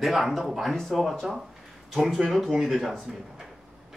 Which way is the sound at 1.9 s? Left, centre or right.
Centre.